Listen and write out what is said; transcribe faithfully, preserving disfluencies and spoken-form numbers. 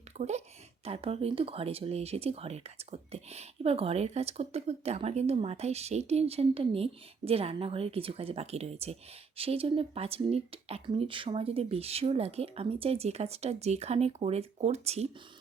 করে তারপর কিন্তু ঘরে চলে এসেছি ঘরের কাজ করতে। এবার ঘরের কাজ করতে করতে আমার কিন্তু মাথায় সেই টেনশানটা নেই যে রান্নাঘরের কিছু কাজ বাকি রয়েছে। সেই জন্য পাঁচ মিনিট এক মিনিট সময় যদি বেশিও লাগে, আমি চাই যে কাজটা যেখানে করে করছি।